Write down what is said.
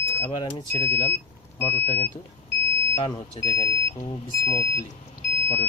আবার আমি ছেড়ে দিলাম, মোটরটা কিন্তু টান হচ্ছে, দেখেন খুব স্মুথলি মোটর।